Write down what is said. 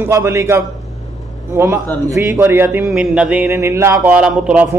قبلك وما في قرية من نذير إلا قال.